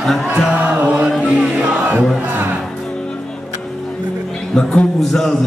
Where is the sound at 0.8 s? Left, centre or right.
Right.